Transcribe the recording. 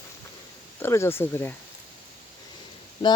떨어져서 그래.